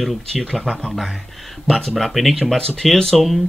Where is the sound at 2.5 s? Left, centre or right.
Centre.